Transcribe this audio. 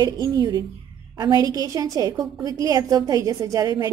In urine. આ medication છે ખૂબ ક્વિકલી એબ્ઝોર્બ થઈ જશે જ્યારે.